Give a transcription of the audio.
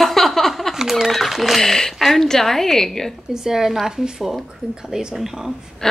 You're kidding. I'm dying. Is there a knife and fork? We can cut these in half.